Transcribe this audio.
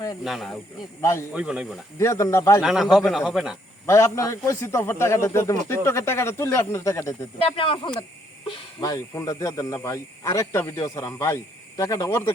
না না, ভাই। হইব না, হইব না। দিয়ে দেন না ভাই। না না, হবে না, হবে না। ভাই, আপনার কইছি তো টাকাটা দিয়ে দেবো, টিকটকের টাকাটা তুলে আপনার টাকাটা দিয়ে দেবো। আপনি আমার ফোন দেন। ভাই, ফোনটা দিয়ে দেন না ভাই, আর একটা ভিডিও ছাড়াম ভাই, টাকাটা অর্ধেক।